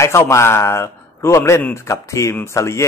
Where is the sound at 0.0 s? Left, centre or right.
Left.